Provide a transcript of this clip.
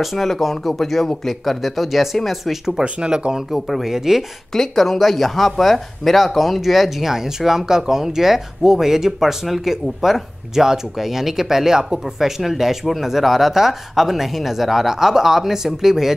Personal account के ऊपर जो है वो क्लिक कर देता हूँ। जैसे मैं switch to personal account के ऊपर भैया जी क्लिक करूँगा, यहाँ पर मेरा अकाउंट जो है, जी हाँ, इंस्टाग्राम का अकाउंट जो है वो भैया जी पर्सनल के ऊपर जा चुका है। यानी कि पहले आपको प्रोफेशनल डैशबोर्ड नज़र आ रहा था, अब नहीं नज़र आ रहा। अब आपने सिंपली भैया